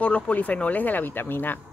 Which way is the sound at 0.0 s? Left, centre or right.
Left.